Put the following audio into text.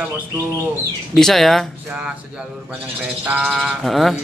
Bosku. Bisa ya? Bisa sejalur panjang kereta.